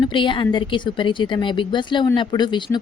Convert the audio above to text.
విష్ణుప్రియ అందరికీ సుపరిచితమే. బిగ్ బాస్లో ఉన్నప్పుడు విష్ణు.